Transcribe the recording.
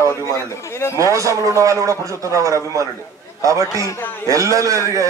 అభిమానులే, మోసంలో ఉన్న వాళ్ళు కూడా పురుషోత్తమరావు గారి అభిమానులే. కాబట్టి ఎల్లలు.